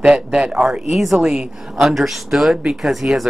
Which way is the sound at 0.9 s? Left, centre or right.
Centre.